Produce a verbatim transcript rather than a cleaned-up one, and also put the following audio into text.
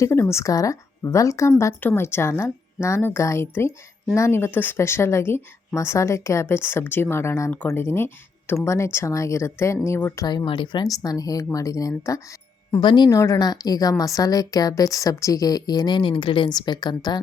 ಎಲ್ರಿಗೂ ನಮಸ್ಕಾರ. Welcome back to my channel. ನಾನು ಗಾಯತ್ರಿ. ನಾನಿವತ್ತು ಸ್ಪೆಷಲಾಗಿ ಮಸಾಲೆ ಕ್ಯಾಬೇಜ್ ಸಬ್ಜಿ ಮಾಡೋಣ ಅಂದ್ಕೊಂಡಿದ್ದೀನಿ. ತುಂಬಾ ಚೆನ್ನಾಗಿರುತ್ತೆ, ನೀವು ಟ್ರೈ ಮಾಡಿ ಫ್ರೆಂಡ್ಸ್. ನಾನು ಹೇಗೆ ಮಾಡಿದ್ದೀನಿ ಅಂತ ಬನ್ನಿ ನೋಡೋಣ. ಈಗ ಮಸಾಲೆ ಕ್ಯಾಬೇಜ್ ಸಬ್ಜಿಗೆ ಏನೇನು ಇಂಗ್ರೀಡಿಯೆಂಟ್ಸ್ ಬೇಕಂತ.